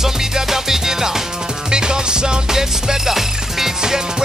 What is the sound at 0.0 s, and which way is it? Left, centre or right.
Music, centre.